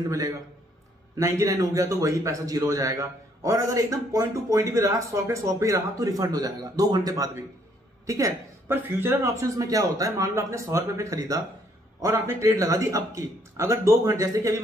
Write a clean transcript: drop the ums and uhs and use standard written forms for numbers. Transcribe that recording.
मिलेगा, 99 हो गया तो वही पैसा जीरो हो जाएगा। और अगर एकदम point two point भी रहा, 100 के 100 पे ही रहा तो रिफंड हो जाएगा 2 घंटे बाद भी, ठीक है। पर future and options में क्या होता है, मान लो आपने 100 रुपए पे खरीदा और आपने ट्रेड लगा दी अब की, अगर 2 घंटे, जैसे कि अभी।